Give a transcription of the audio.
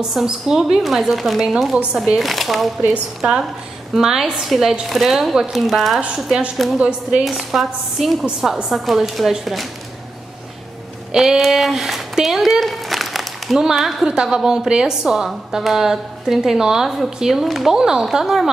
Sam's Club, mas eu também não vou saber qual o preço tava. Mais filé de frango aqui embaixo. Tem acho que 1, 2, 3, 4, 5 sacolas de filé de frango. Tender, no Makro tava bom o preço, ó. Tava 39 o quilo. Bom não, tá normal.